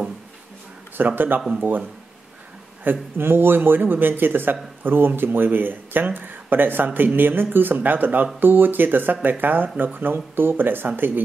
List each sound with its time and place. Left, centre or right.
0.9 s speech: right
1.6 s speech: right
2.8 s speech: right